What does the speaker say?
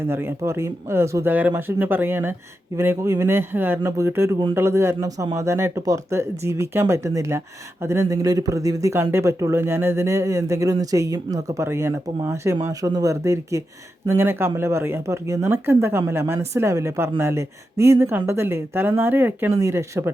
എന്നറിയാം. അപ്പോൾ പറയും സുധാകരൻ മാഷ് പിന്നെ പറയാണ്, ഇവനെ കാരണം വീട്ടിലൊരു ഗുണ്ടുള്ളത് കാരണം സമാധാനമായിട്ട് പുറത്ത് ജീവിക്കാൻ പറ്റുന്നില്ല, അതിനെന്തെങ്കിലും ഒരു പ്രതിവിധി കണ്ടേ പറ്റുള്ളൂ, ഞാനതിന് എന്തെങ്കിലും ഒന്ന് ചെയ്യും എന്നൊക്കെ പറയുകയാണ്. അപ്പോൾ മാഷൊന്ന് വെറുതെ ഇരിക്കുക എന്നിങ്ങനെ കമല പറയും. അപ്പോൾ പറയും, നിനക്കെന്താ കമല മനസ്സിലാവില്ലേ പറഞ്ഞാൽ, നീ ഇന്ന് കണ്ടതല്ലേ, തലനാരിഴയ്ക്കാണ് നീ രക്ഷപ്പെട്ടത്.